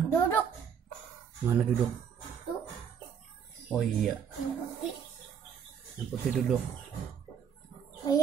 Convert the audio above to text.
Duduk. Mana duduk? Tuh. Oh iya. Yang putih. Yang putih duduk.